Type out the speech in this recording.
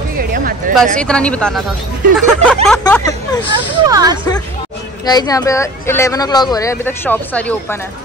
बस इतना नहीं बताना था। गाइस यहाँ पे 11 o'clock हो रहे हैं, अभी तक शॉप सारी ओपन है।